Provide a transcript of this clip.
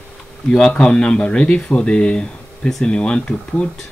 Your account number ready for the person you want to put.